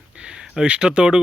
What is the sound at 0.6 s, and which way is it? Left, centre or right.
Speech, right.